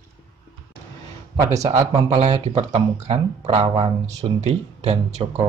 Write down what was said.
Pada saat mempelai dipertemukan, Perawan Sunti dan Joko